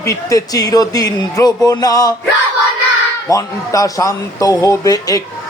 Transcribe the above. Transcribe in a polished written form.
পৃথিবীতে চিরদিন রব না, মনটা শান্ত হবে।